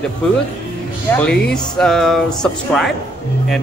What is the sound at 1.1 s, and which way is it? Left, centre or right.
Speech, centre.